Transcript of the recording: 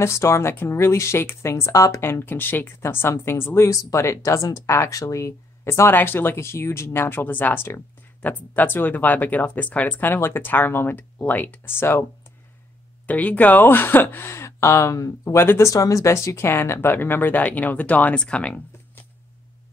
Of storm that can really shake things up and can shake some things loose, but it's not actually like a huge natural disaster. That's really the vibe I get off this card. It's kind of like the Tower moment light. So there you go. Weather the storm as best you can, but remember that, you know, the dawn is coming.